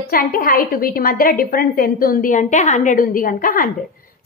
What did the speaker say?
అంటే హైట్, వీటి మధ్యలో డిఫరెన్స్ ఎంత ఉంది అంటే 100 ఉంది కనుక 100.